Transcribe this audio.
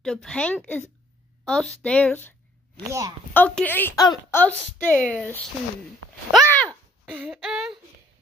The paint is upstairs. Yeah. Okay, I'm upstairs. Ah!